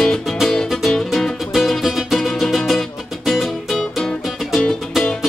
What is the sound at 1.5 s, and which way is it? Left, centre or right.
Music, centre.